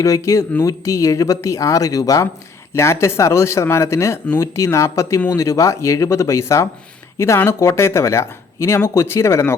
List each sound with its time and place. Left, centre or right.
0.0 s speech: left
2.7 s speech: left